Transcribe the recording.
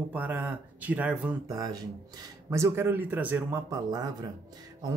Para tirar vantagem. Mas eu quero lhe trazer uma palavra.